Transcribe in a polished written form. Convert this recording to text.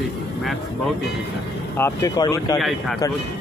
Maths बहुत easy था। आपके अकॉर्डिंग था।